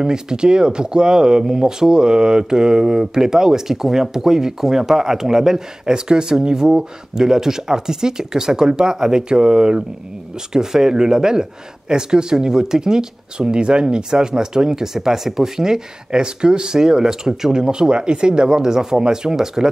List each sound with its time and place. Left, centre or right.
0.0 s speech: centre